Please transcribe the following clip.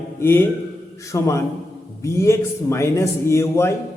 এ সমান bx minus ay।